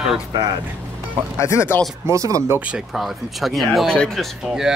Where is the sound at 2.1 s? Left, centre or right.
Right.